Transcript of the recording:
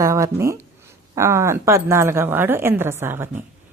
సావర్ణి, 14వ వాడు ఇంద్రసావర్ణి.